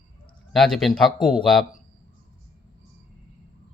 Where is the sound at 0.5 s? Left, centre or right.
Centre.